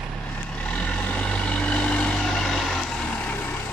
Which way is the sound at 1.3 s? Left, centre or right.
Left.